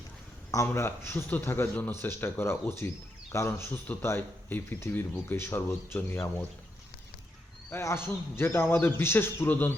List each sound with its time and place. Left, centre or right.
0.5 s speech: left
7.7 s speech: left